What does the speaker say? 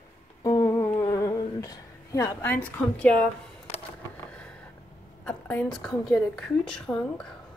Und ja, ab 1 kommt ja der Kühlschrank.